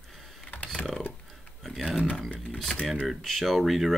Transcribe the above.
So again, I'm going to use standard shell